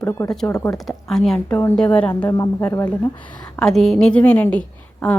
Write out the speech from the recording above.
కూడా చూడకూడదట అని అంటూ ఉండేవారు అందరూ మా అమ్మగారు వాళ్ళను. అది నిజమేనండి.